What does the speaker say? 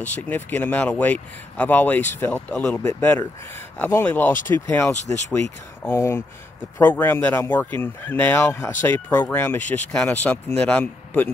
A significant amount of weight, I've always felt a little bit better. I've only lost 2 pounds this week on the program that I'm working now. I say program, it's just kind of something that I'm putting